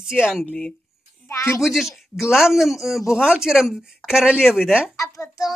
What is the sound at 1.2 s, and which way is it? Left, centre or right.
Speech, left.